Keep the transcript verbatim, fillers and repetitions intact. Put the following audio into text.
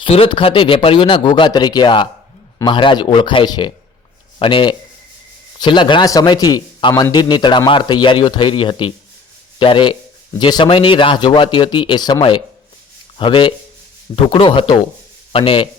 સુરત ખાતે વેપારીઓના ગોગા તરીકે આ મહારાજ ઓળખાય છે અને છેલ્લા ઘણા સમયથી આ મંદિરની તડામાર તૈયારીઓ થઈ રહી હતી, ત્યારે જે સમયની રાહ જોવાતી હતી એ સમય હવે ઢુકડો હતો અને.